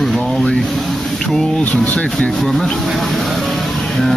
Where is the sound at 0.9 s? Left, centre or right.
Centre.